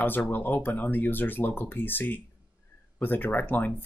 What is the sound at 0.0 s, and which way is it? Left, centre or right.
Speech, left.